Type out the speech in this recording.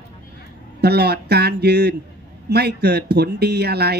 ตลอดการยืนไม่เกิดผลดีอะไร